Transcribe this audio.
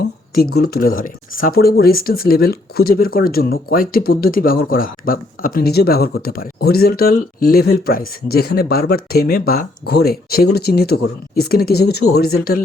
দিকগুলো তুলে ধরে। সাপোর্ট এবং রেজিস্ট্যান্স লেভেল খুঁজে বের করার জন্য কয়েকটি পদ্ধতি ব্যবহার করা হয় বা আপনি নিজেও ব্যবহার করতে পারেন। Horizontal level price যেখানে বারবার থেমে বা ঘোরে সেগুলো চিহ্নিত করুন। স্ক্রিনে কিছু কিছু হরিজন্টাল